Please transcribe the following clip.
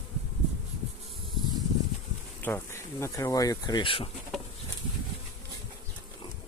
Так, і накриваю кришу.